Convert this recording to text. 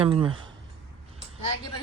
Bilmiyorum.